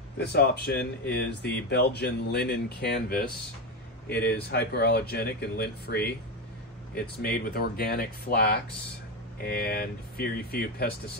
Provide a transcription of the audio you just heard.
This option is the Belgian linen canvas. It is hypoallergenic and lint-free. It's made with organic flax and very few pesticides.